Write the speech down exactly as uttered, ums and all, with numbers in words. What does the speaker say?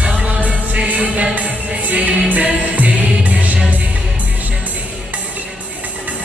Szabad szépet, szépet, fényeset.